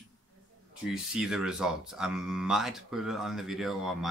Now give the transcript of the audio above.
to see the results. I might put it on the video or I might.